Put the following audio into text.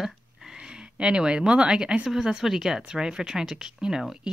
Anyway, well, I suppose that's what he gets, right? For trying to, you know,